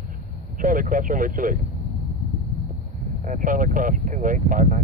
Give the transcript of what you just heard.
Charlie, cross runway 28. Charlie cross 28, 59.